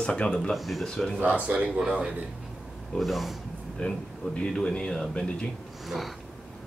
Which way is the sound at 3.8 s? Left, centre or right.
Centre.